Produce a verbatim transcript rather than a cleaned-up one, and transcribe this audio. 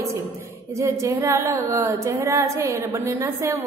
છે. જે ચહેરા અલગ ચહેરા છે એને બંનેના સેમ.